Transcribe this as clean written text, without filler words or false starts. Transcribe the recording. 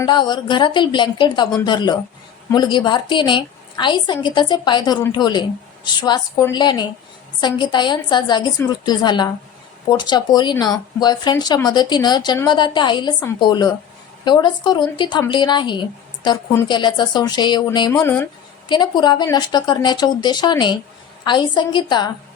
तोंडावर घरातील ब्लँकेट दाबून धरलं. मुलगी भारतीने आई संगीताचे पाय धरून ठेवले. श्वास कोंडल्याने संगीता यांचा जागीच मृत्यू झाला. पोटच्या पोरीनं बॉयफ्रेंडच्या मदतीनं जन्मदात्या आईला संपवलं. एवढंच करून ती थांबली नाही, तर खून केल्याचा संशय येऊ नये म्हणून तिने पुरावे नष्ट करण्याच्या उद्देशाने आई संगीता.